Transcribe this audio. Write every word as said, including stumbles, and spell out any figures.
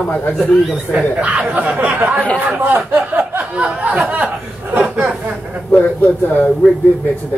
I just knew you were gonna say that. But but uh, Rick did mention that.